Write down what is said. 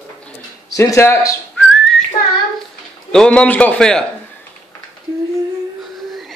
Syntax. Mum. Look what Mum's got for you.